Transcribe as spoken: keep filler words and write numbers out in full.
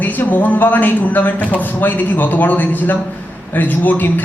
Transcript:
দিয়েছে। মোহনবাগান এই টুর্নামেন্টটা সবসময় দেখি, গতবারও দেখেছিলাম, এই যুব টিম।